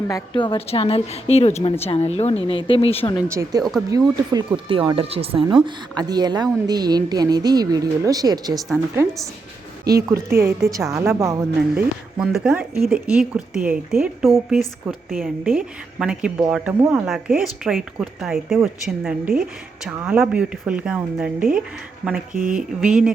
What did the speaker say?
Back to our channel. ఈరోజు మన ఛానల్లో నేనైతే మీషో నుంచి అయితే ఒక బ్యూటిఫుల్ కుర్తీ ఆర్డర్ చేశాను. అది ఎలా ఉంది, ఏంటి అనేది ఈ వీడియోలో షేర్ చేస్తాను ఫ్రెండ్స్. ఈ కుర్తీ అయితే చాలా బాగుందండి. ముందుగా ఈ కుర్తీ అయితే 2 పీస్ కుర్తీ అండి. మనకి బాటము అలాగే స్ట్రైట్ కుర్తా అయితే వచ్చిందండి. చాలా బ్యూటిఫుల్గా ఉందండి. మనకి వీ.